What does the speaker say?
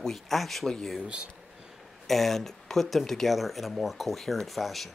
We actually use and put them together in a more coherent fashion.